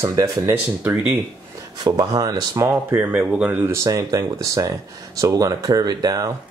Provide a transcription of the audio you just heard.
Some definition 3D. For behind the small pyramid, we're going to do the same thing with the sand. So we're going to curve it down.